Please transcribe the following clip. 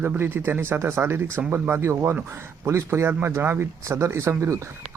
બળજબરીથી તેની સાથે શારીરિક સંબંધ બાંધ્યો હોવાનું પોલીસ ફરિયાદમાં જણાવી સદર ઇસમ વિરુદ્ધ.